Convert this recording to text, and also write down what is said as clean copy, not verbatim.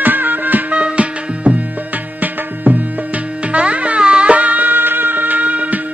(no speech)